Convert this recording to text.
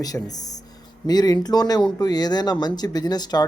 Machines. మీరు ఇంట్లోనే ఉంటూ ఏదైనా మంచి బిజినెస్ స్టార్ట్.